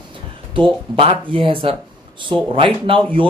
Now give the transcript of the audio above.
तो बात यह है sir, so right now your